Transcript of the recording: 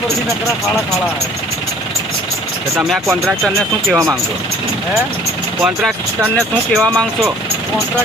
પર भी નકરા ખાડા ખાડા હે. તો તમે આ કોન્ટ્રાક્ટરને શું કહેવા માંગશો? હે? કોન્ટ્રાક્ટરને શું કહેવા માંગશો? કોન્ટ્રાક્ટ.